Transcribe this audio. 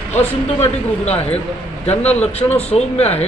Asymptomatic रुग्ण आहेत, ज्यांना लक्षणं सौम्य आहेत.